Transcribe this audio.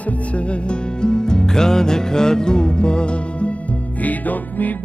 Srce ka nekad lupa i dok mi.